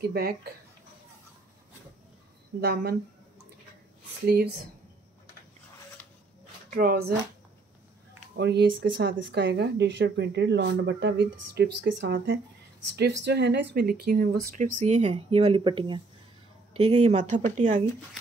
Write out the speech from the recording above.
की बैक, दामन, sleeves, trouser और ये इसके साथ इसका आएगा digital printed lawn dupatta with strips के साथ है। स्ट्रिप्स जो है ना इसमें लिखी हुई वो स्ट्रिप्स ये हैं, ये वाली पट्टियाँ, ठीक है। ये माथा पट्टी आ गई।